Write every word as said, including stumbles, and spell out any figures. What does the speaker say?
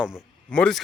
মরিচ।